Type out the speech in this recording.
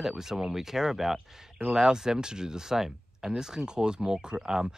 That with someone we care about, it allows them to do the same. And this can cause more